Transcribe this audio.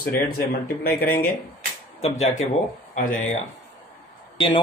Rate से multiply करेंगे तब जाके वो आ जाएगा। ये।